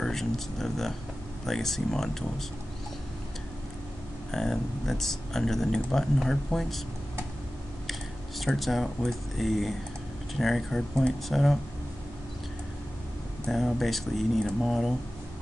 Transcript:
Versions of the legacy ModTools. And that's under the new button, hardpoints. Starts out with a generic hardpoint setup. Now basically you need a model.